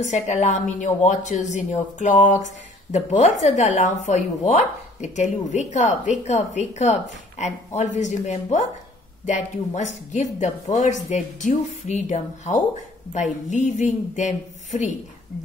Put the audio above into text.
Set alarm in your watches, in your clocks. The birds are the alarm for you. What? They tell you, wake up, wake up, wake up. And always remember that you must give the birds their due freedom. How? By leaving them free.